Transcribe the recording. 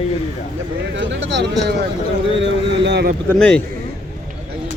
നല്ല അടപ്പ് തന്നെ.